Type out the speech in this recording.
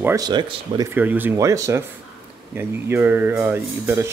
WIRES-X, but if you're using YSF, yeah, you better